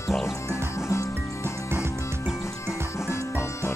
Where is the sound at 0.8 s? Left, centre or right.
Left.